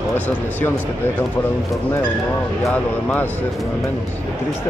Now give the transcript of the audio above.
O esas lesiones que te dejan fuera de un torneo, ¿no? Ya lo demás es lo de menos. Triste.